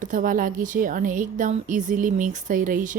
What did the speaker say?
થવા લાગી છે અને એકદમ ઇઝીલી મિક્સ થઈ રહી છે.